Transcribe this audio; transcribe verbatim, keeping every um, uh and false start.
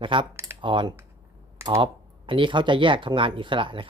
นะครับ on off อันนี้เขาจะแยกทำงานอิสระนะ